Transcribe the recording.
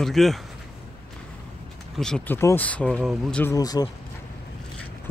Сиздерге көрсөтүп жатабыз. Бул жерде болсо.